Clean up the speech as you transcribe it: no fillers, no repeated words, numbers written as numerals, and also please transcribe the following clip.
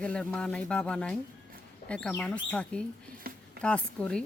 গেলে মা নাই বাবা নাই, একা মানুষ থাকি, কাজ করি।